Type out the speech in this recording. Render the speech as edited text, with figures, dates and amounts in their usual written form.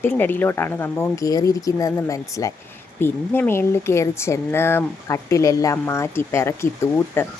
കട്ടിലിന്റെ അടിയിലോട്ടാണ് സംഭവം കയറിയിരിക്കുന്നതെന്ന് മനസ്സിലായി. പിന്നെ മേളിൽ കയറി ചെന്ന് കട്ടിലെല്ലാം മാറ്റി പെറക്കി തൂത്ത്.